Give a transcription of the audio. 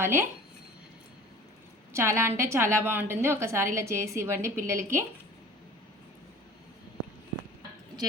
చాలా అంటే చాలా బాగుంటుంది. ఒకసారి ఇలా చేసి ఇవ్వండి పిల్లలకి.